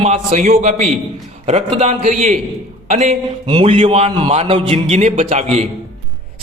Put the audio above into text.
સહયોગ આપી રક્તદાન કરીએ અને મૂલ્યવાન માનવ જિંદગીને બચાવીએ.